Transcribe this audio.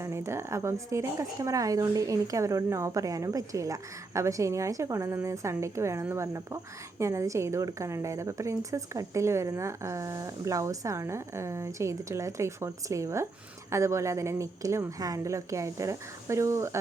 ആണിത്. അപ്പം സ്ഥിരം കസ്റ്റമർ ആയതുകൊണ്ട് എനിക്ക് അവരോട് നോ പറയാനും പറ്റിയില്ല. അപ്പോൾ ശനിയാഴ്ച കൊണ്ടുവന്ന് സൺഡേക്ക് വേണമെന്ന് പറഞ്ഞപ്പോൾ ഞാനത് ചെയ്ത് കൊടുക്കാനുണ്ടായത്. അപ്പോൾ പ്രിൻസസ് കട്ടിൽ വരുന്ന ബ്ലൗസാണ് ചെയ്തിട്ടുള്ളത്. 3/4 സ്ലീവ്, അതുപോലെ അതിന്റെ നെക്കിലും ഹാൻഡിലൊക്കെ ആയിട്ട് ഒരു